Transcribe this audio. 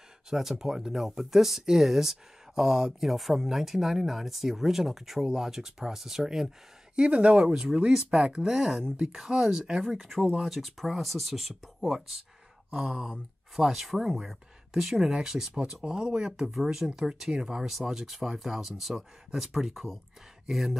So that's important to know. But this is, you know, from 1999. It's the original ControlLogix processor. And even though it was released back then, because every ControlLogix processor supports flash firmware, this unit actually supports all the way up to version 13 of RSLogix 5000. So that's pretty cool. And